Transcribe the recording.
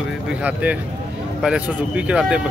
दिखाते हैं, पहले सुजुकी कराते हैं।